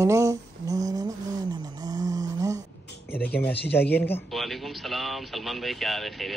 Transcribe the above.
ये देखिए मैसेज आ गया इनका। वालेकुम सलाम सलमान भाई, क्या हाल है? खैरियत?